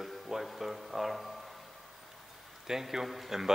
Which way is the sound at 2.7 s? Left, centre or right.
Centre.